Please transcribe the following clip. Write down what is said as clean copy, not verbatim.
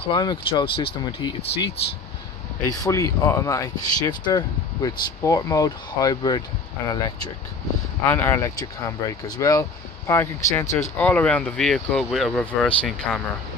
Climate control system with heated seats, a fully automatic shifter with sport mode, hybrid and electric, and our electric handbrake as well. Parking sensors all around the vehicle with a reversing camera.